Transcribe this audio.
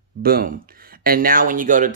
Boom. And now when you go to